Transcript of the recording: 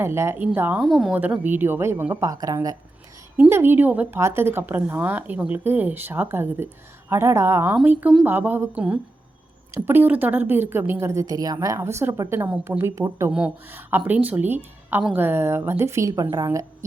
இல்லை, இந்த ஆமை மோதிரம் வீடியோவை இவங்க பார்க்குறாங்க. இந்த வீடியோவை பார்த்ததுக்கப்புறம் தான் இவங்களுக்கு ஷாக் ஆகுது. அடாடா, ஆமைக்கும் பாபாவுக்கும் இப்படி ஒரு தொடர்பு இருக்குது அப்படிங்கிறது தெரியாமல் அவசரப்பட்டு நம்ம கொண்டு போய் போட்டோமோ அப்படின்னு சொல்லி அவங்க வந்து ஃபீல் பண்ணுறாங்க.